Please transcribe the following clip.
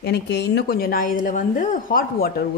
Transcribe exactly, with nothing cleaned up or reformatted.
எனக்கு இன்னும் கொஞ்சம் நான் இதில் வந்து ஹாட் வாட்டர்.